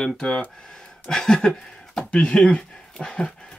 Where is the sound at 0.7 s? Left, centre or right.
Centre.